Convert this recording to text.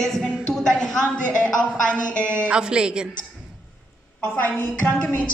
Wenn du deine Hand auf eine Auflegen. Auf eine kranke Mensch.